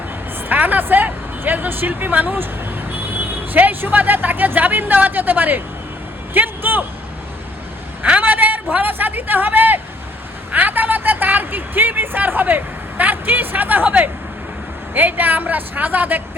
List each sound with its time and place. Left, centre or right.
0.4 s a man's voice: right
8.2 s a sound: right
8.7 s speech: right